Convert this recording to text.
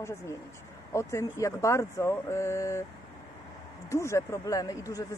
Może zmienić. O tym, jak bardzo duże problemy i duże wyzwania.